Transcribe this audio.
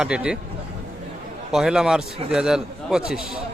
এটি 1 মার্চ 2025।